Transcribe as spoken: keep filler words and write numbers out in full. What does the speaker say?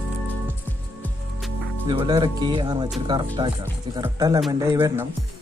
ഇതുപോലെ ഇറക്കി armature correct ആക്കുക. ഇത് കറക്റ്റ് അലൈൻമെന്റ് ആയി വരണം.